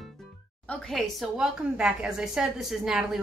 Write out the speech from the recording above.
Okay, so welcome back. As I said, this is Natalie.